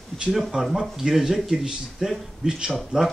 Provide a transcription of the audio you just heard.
İçine parmak girecek genişlikte bir çatlak.